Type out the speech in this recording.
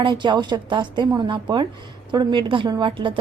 पाण्याची आवश्यकता असते, म्हणून आपण थोडं मीठ घालून वाटलं.